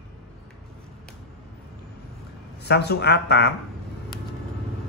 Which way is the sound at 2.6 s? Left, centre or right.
Left.